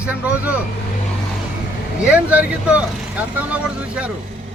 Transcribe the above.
రోజు ఏం జరిగిందో గతంలో కూడా చూశారు.